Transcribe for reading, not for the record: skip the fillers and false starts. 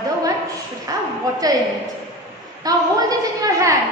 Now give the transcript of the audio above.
Other one should have water in it. Now hold it in your hand.